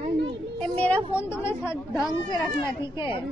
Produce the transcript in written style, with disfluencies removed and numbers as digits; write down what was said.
ए, मेरा फोन तुमने ढंग से रखना, ठीक है?